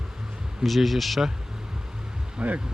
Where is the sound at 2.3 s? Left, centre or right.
Right.